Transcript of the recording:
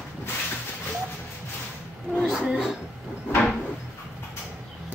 What is this?